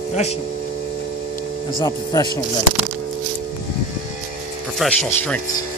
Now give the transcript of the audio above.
Professional. That's not professional, though. Professional strength.